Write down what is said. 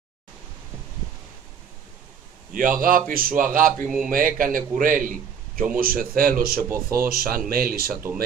Η αγάπη σου, αγάπη μου, με έκανε κουρέλι, κι όμως σε θέλω, σε ποθώ σαν μέλισσα το.